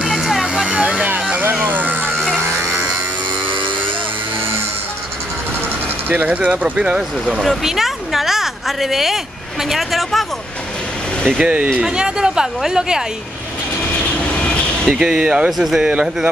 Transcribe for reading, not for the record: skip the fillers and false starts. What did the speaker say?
Venga, hasta luego. ¿Qué, la gente da propina a veces o no? ¿Propina? Nada, al revés. Mañana te lo pago. ¿Y qué? Mañana te lo pago, es lo que hay. ¿Y qué? ¿Y a veces la gente da